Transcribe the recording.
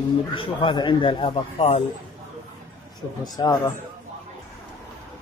نشوف هذا عنده ألعاب أطفال، شوف أسعاره.